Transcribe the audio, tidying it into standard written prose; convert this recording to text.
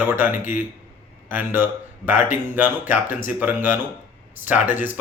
గెలవటానికి and batting గాను, captaincy పరంగాను, strategies.